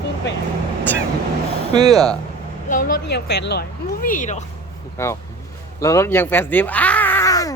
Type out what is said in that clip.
08 เพื่อ เราลดเอียง800บ่มีดอก เอาเราลดยัง80อ้า